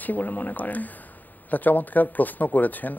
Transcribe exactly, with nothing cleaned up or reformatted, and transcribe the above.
বলে মনে করেন? একটা চমৎকার প্রশ্ন করেছেন।